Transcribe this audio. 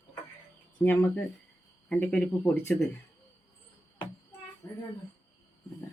ഇനി നമുക്ക് അണ്ടിപ്പരിപ്പ് പൊടിച്ചത്.